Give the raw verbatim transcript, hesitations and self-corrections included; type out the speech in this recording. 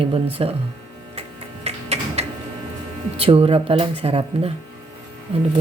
Bunso, oh. Tsura pa lang, sarap na. Ano ba?